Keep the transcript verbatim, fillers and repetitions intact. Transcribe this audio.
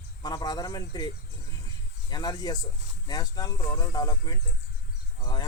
మన ప్రధానమంత్రి N R G S, National Rural Development.